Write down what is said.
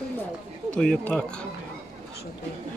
То є так. Що то є?